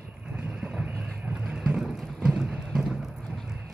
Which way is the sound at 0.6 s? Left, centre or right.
Centre.